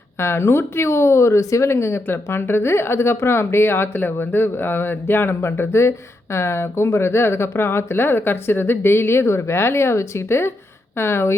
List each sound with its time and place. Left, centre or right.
0.2 s speech: left